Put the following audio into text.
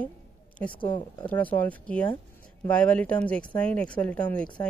इसको थोड़ा सॉल्व किया, y वाली टर्म्स एक साइड, x वाली टर्म्स एक साइड।